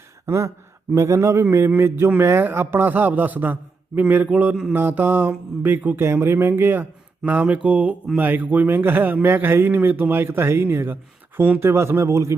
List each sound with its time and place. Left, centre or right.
0.3 s a man's voice: right
6.0 s a man's voice: right
7.4 s a man's voice: right
11.3 s speech: right
11.6 s speech: right